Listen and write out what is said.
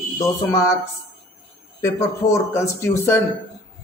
200 marks. Paper 4 constitution.